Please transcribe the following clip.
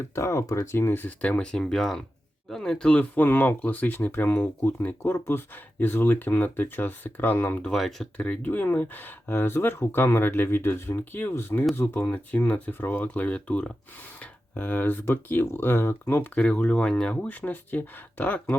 Та операційної системи Symbian. Даний телефон мав класичний прямокутний корпус із великим на той час екраном 2,4 дюйми, зверху камера для відеодзвінків, знизу повноцінна цифрова клавіатура. З боків кнопки регулювання гучності та кнопка.